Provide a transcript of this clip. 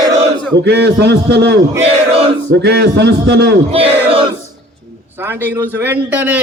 ఒకే సంస్థలో, ఒకే సంస్థలో. Standing rules వెంటనే.